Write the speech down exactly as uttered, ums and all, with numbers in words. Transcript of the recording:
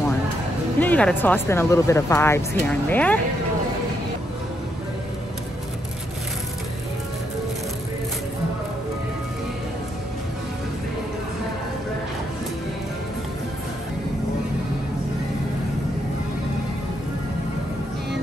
You know, you gotta toss in a little bit of vibes here and there.